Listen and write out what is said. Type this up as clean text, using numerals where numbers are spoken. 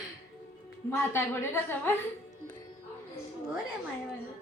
মাথা ঘোরে না তোমার? ওরে মায়া।